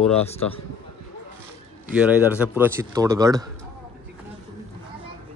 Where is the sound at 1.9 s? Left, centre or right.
Centre.